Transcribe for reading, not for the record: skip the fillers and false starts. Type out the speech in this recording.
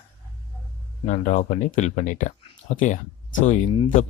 நான் ட்ரா பண்ணி ஃபில் பண்ணிட்டேன். ஓகே, ஸோ இந்த